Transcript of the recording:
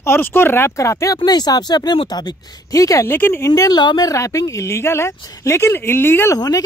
और उसको रैप कराते हैं अपने हिसाब से, अपने मुताबिक, ठीक है। लेकिन इंडियन लॉ में रैपिंग इलीगल है, लेकिन इलीगल होने के